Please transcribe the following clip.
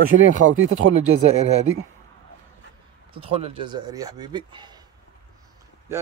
20 خاوتي تدخل للجزائر، هذه تدخل للجزائر يا حبيبي.